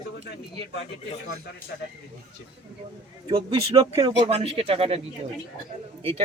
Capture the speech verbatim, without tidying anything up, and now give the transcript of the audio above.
নিজের বাজেটে সরকারের টাকা তুলে দিচ্ছে। চব্বিশ লক্ষের উপর মানুষকে টাকাটা দিতে হচ্ছে। এটা।